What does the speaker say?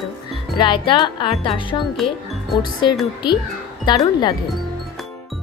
রায়তা আর তার সঙ্গে ওটসের রুটি দারুণ লাগে।